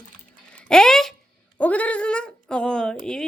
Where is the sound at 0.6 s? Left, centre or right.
Centre.